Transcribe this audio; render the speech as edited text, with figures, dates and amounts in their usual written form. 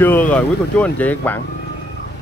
Trưa rồi quý cô chú anh chị các bạn.